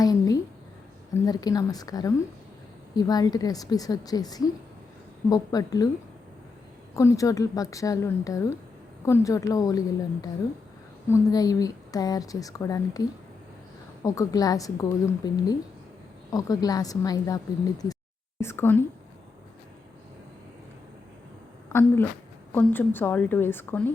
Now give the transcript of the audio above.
Hi అండి, అందరికీ నమస్కారం. ఇవాళ రెసిపీస్ వచ్చేసి బొప్పట్లు, కొన్ని చోట్ల భక్ష్యాలు అంటారు, కొన్ని చోట్ల ఓలిగలు అంటారు. ముందుగా ఇవి తయారు చేసుకోవడానికి ఒక గ్లాసు గోధుమ పిండి, ఒక గ్లాసు మైదా పిండి తీసుకొని అందులో కొంచెం సాల్ట్ వేసుకొని.